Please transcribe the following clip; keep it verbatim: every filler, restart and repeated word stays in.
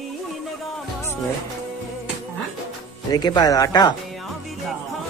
इसमें एह्दे केह् पाए दा? आटा।